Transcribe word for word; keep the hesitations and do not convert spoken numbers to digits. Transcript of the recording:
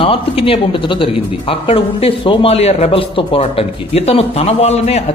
North Kenya పంపించడం జరిగింది, అక్కడ ఉండే సోమాలియా రెబల్స్ తో పోరాటానికి. ఇతను తన వాళ్ళనే.